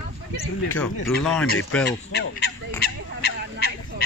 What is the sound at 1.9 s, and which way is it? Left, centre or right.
Speech, left.